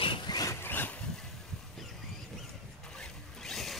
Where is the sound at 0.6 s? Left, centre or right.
Left.